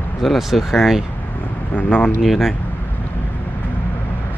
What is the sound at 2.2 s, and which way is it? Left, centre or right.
Speech, centre.